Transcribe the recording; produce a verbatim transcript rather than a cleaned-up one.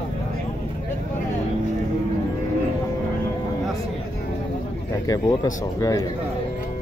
Aqui é boa, pessoal, vê aí, ó.